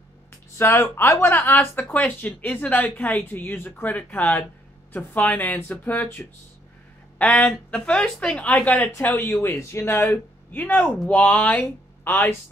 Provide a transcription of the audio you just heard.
So I want to ask the question, is it okay to use a credit card to finance a purchase? And the first thing I got to tell you is, you know why I